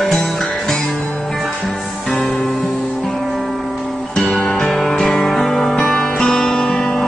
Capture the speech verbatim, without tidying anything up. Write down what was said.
(no speech)